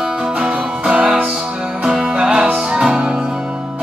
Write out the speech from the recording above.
I go faster, faster.